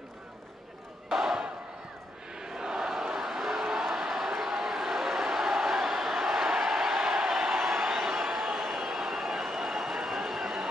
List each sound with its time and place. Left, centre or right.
1.0 s battle cry: centre
2.5 s a sound: right
6.9 s crowd: centre